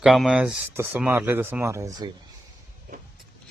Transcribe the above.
काम आहे, तसं मारलंय तसं मारायचं सगळं.